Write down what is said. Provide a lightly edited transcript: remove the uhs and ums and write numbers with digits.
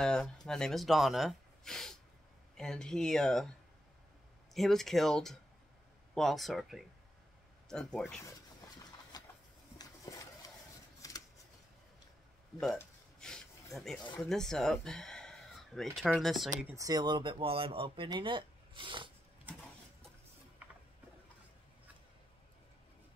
My name is Donna, and he was killed while surfing. Unfortunate. But let me open this up. Let me turn this so you can see a little bit while I'm opening it.